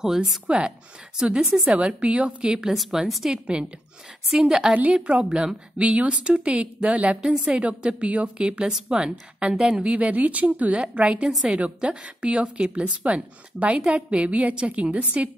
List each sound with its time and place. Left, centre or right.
0.0 s a woman's voice: centre
1.8 s a woman's voice: right
2.7 s a woman's voice: centre
3.3 s a woman's voice: centre
9.9 s a woman's voice: right